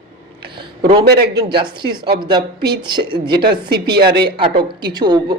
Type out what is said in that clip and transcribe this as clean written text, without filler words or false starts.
রোমের একজন justice of the pitch, যেটা সিপিআরে আটক কিছু